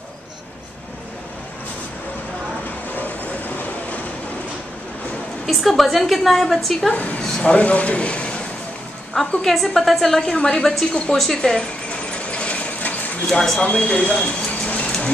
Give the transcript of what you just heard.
इसका वजन कितना है बच्ची का? 9.5 किलो। आपको कैसे पता चला कि हमारी बच्ची कुपोषित है? डॉक्टर साहब ने कही था।